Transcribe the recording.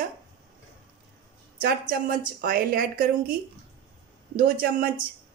4 चम्मच oil add करूंगी, 2 चम्मच।